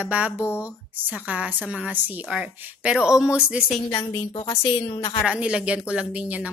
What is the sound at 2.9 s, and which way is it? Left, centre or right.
Speech, centre.